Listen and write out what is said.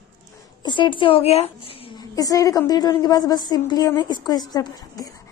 इस साइड से हो गया। इस साइड कंप्लीट होने के बाद बस सिंपली हमें इसको इस तरह रख देना।